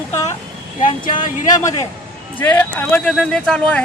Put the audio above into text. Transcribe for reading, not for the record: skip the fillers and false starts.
तालुका यांच्या एरियामध्ये जे अवैध धंदे चालू आहे.